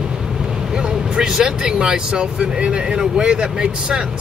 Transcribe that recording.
Presenting myself in a way that makes sense.